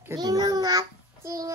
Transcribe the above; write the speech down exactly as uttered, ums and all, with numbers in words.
Ginungak.